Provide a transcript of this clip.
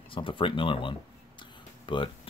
It's not the Frank Miller one, but